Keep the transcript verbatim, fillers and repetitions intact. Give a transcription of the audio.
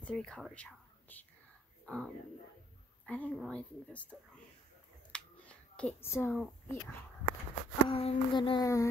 Three color challenge. Um, I didn't really think this through. Okay, so, yeah. I'm gonna.